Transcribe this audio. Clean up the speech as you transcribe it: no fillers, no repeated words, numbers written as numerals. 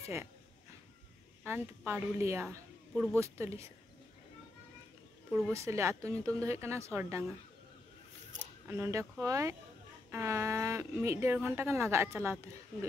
ᱥᱮᱫ ᱦᱟᱱᱛᱮ ᱯᱟᱨᱩᱞᱤᱭᱟ, ᱯᱩᱨᱵᱚᱥᱛᱷᱚᱞᱤ ᱥᱮᱫ᱾ ᱯᱩᱨᱵᱚᱥᱛᱷᱚᱞᱤ ᱟᱹᱛᱩ ᱧᱩᱛᱩᱢ ᱫᱚ ᱦᱩᱭᱩᱜ ᱠᱟᱱᱟ ᱥᱚᱨᱰᱟᱸᱜᱟ᱾ ᱟᱨ ᱱᱚᱸᱰᱮ ᱠᱷᱚᱡ 1-1.5 ᱜᱷᱚᱱᱴᱟ ᱜᱟᱱ ᱞᱟᱜᱟᱜᱼᱟ ᱪᱟᱞᱟᱣ ᱛᱮ᱾